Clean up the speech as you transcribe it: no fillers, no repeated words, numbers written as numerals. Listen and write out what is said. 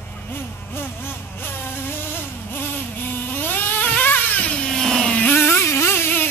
(no speech)